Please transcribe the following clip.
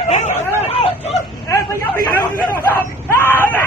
भैया।